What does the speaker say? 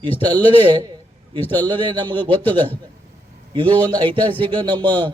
ಇಷ್ಟಲ್ಲದೆ ನಮಗೆ ಗೊತ್ತದ, ಇದು ಒಂದು ಐತಿಹಾಸಿಕ ನಮ್ಮ.